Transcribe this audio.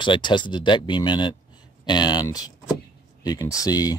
I tested the deck beam in it, and you can see